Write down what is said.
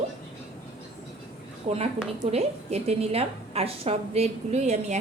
কোনাকুনি করে কেটে নিলাম। আর সব ব্রেডগুলোই আমি।